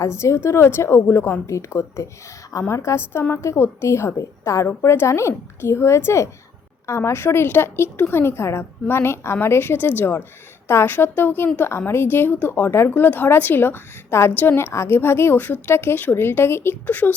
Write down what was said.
যেহেতু রয়েছে ওগুলো কমপ্লিট করতে। আমার কাজ তো আমাকে করতেই হবে। তার উপরে জানেন কি হয়েছে, আমার শরীরটা একটুখানি খারাপ, মানে আমার এসেছে জ্বর। তা সত্ত্বেও কিন্তু আমার এই যেহেতু অর্ডারগুলো ধরা ছিল, তার জন্যে আগেভাগেই ওষুধটা খেয়ে শরীরটাকে একটু সুস্থ।